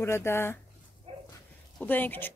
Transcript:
Burada. Bu da en küçük.